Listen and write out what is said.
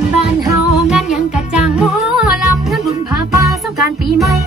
บ้านเฮางานหยังกะจ้างหมอลำ งานบุญผ้าป่าสงกรานต์ปีใหม่